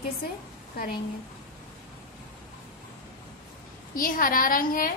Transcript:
से करेंगे। ये हरा रंग है।